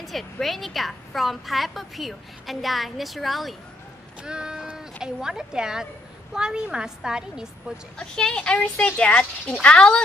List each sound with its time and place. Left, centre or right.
0.0 s a woman's voice: centre
4.2 s speech: centre
8.0 s speech: centre